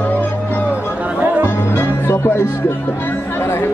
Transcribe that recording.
Só pra esquentar.